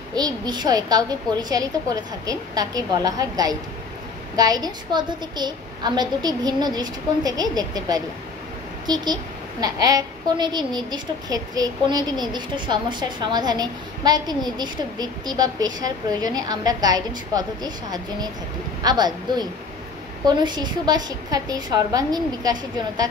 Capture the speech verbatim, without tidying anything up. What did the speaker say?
এই বিষয়ে কাউকে পরিচালিত করে থাকেন, তাকে বলা হয় গাইড। গাইডেন্স পদ্ধতিকে আমরা দুটি ভিন্ন দৃষ্টিকোণ থেকে দেখতে পারি। কি কি না, এক, কোনো একটি নির্দিষ্ট ক্ষেত্রে কোনো একটি নির্দিষ্ট সমস্যার সমাধানে বা একটি নির্দিষ্ট বৃত্তি বা পেশার প্রয়োজনে আমরা গাইডেন্স পদ্ধতির সাহায্য নিয়ে থাকি। আবার দুই, কোনো শিশু বা শিক্ষার্থীর সর্বাঙ্গীন বিকাশের জন্য তাকে।